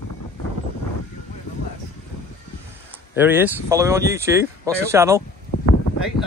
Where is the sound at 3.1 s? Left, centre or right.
Centre.